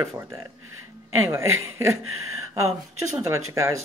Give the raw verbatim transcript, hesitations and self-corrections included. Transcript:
Afford that. Anyway, um, just wanted to let you guys